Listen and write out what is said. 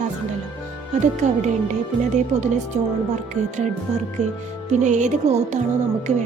ഉണ്ടല്ലോ, അതൊക്കെ അവിടെ ഉണ്ട്. പിന്നെ അതേപോലെ തന്നെ stone work, thread work, പിന്നെ ഏത് ക്ലോത്താണോ നമുക്ക്.